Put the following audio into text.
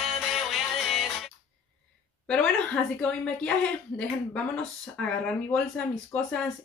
Pero bueno, así quedó mi maquillaje. Vámonos a agarrar mi bolsa, mis cosas.